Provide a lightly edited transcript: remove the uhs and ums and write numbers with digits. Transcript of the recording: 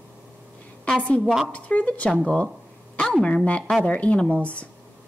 As he walked through the jungle, Elmer met other animals.